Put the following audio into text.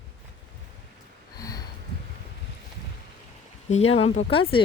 І я вам показую.